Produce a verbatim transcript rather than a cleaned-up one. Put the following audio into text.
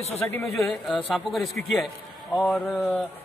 Society में जो है सांपों का रेस्क्यू किया है और।